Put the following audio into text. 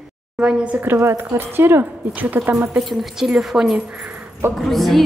Ваня закрывает квартиру, и что-то там опять он в телефоне погрузил.